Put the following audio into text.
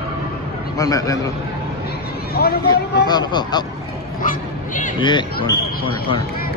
Come on, Matt, Leandro. No foul, no foul. Out. Yeah, corner, corner, corner.